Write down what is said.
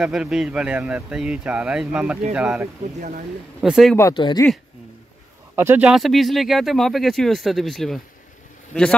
फिर बीज बढ़िया रहता है, यही चाह रहा है, इसमें मट्टी चढ़ा रखी है। वैसे एक बात तो है जी। अच्छा, जहाँ से बीज लेके आते वहाँ पे कैसी व्यवस्था थी पिछली बार? जैसा।